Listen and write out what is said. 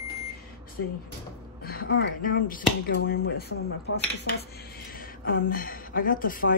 See. All right, now I'm just gonna go in with some of my pasta sauce. I got the